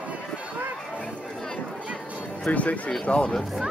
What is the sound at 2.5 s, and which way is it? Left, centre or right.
Speech, left.